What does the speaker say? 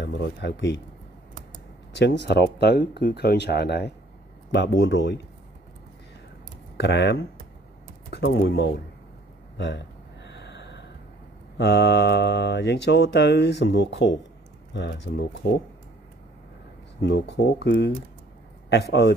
192អញ្ចឹងសរុបទៅគឺឃើញច្រើនដែរបាទ400ក្រាមក្នុង1ម៉ូលបាទយើងចូលទៅសំណួរខបាទសំណួរខគឺ Fe។